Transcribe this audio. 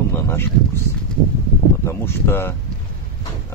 На наш курс. Потому что